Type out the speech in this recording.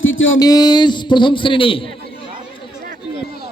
তৃতীয় মিস প্রথম শ্রেণী।